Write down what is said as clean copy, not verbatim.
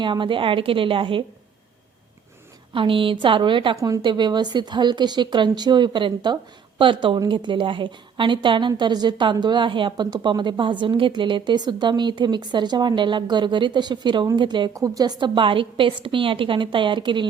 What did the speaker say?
यामध्ये ॲड केलेले आहे आणि चारोळे टाकून ते व्यवस्थित हलकेसे क्रंची होईपर्यंत परतवून घेतलेले आहे. आणि त्यानंतर जे तांदूळ आहे आपण तुपामध्ये भाजून घेतलेले ते सुद्धा मी इथे मिक्सरच्या भांड्याला गरगरीत असे फिरवून घेतले आहे. खूप जास्त बारीक पेस्ट मी या ठिकाणी तयार केलेली.